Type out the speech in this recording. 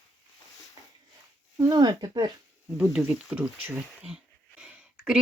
Ну, а тепер буду відкручувати.